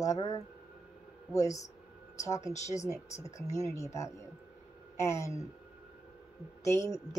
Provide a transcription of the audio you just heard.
Lover was talking shiznick to the community about you, and they